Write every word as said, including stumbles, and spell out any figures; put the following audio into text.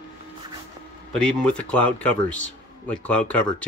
But even with the cloud covers, like cloud cover two.